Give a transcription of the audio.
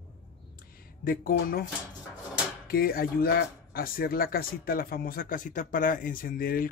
De cono que ayuda a hacer la casita, la famosa casita para encender el